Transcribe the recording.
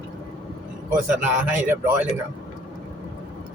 โฆษณาให้เรียบร้อยเลยครับ